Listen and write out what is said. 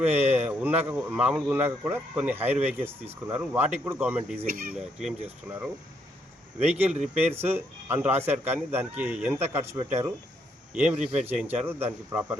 ఉన్నాక, మామూలుగా ఉన్నాక కూడా కొన్ని హైర్ వెహికల్స్ తీసుకున్నారు. వాటికి కూడా government diesel claim చేస్తున్నారు. వెహికల్ రిపేర్స్ అని రాశారు, కానీ దానికి ఎంత ఖర్చు పెట్టారు, ఏం రిపేర్ చేయించారు, దానికి ప్రాపర్.